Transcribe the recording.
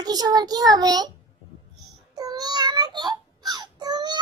বাকি সবার কি হবে? তুমি আমাকে।